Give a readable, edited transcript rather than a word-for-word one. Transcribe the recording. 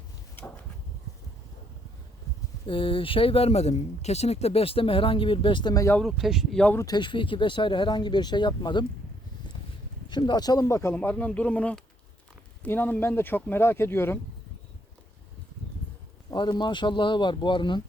Şey vermedim. Kesinlikle besleme, herhangi bir besleme, yavru teşviki vesaire herhangi bir şey yapmadım. Şimdi açalım bakalım arının durumunu. İnanın ben de çok merak ediyorum. Arı maşallahı var bu arının.